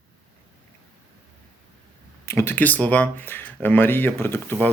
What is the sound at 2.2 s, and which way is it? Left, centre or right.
Speech, left.